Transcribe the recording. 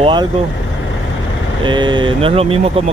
O algo. No es lo mismo como